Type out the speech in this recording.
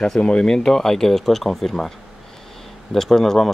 Se hace un movimiento, hay que después confirmar. Después nos vamos.